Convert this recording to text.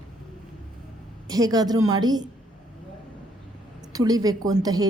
ಹೇಗಾದರೂ ಮಾಡಿ ತುಳಿಬೇಕು ಅಂತ ಹೇಳಿ.